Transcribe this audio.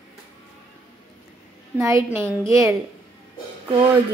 Nightingale. Corgi.